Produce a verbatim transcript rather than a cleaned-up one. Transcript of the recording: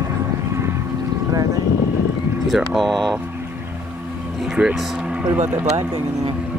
What are they? These are all egrets. What about that black thing in there?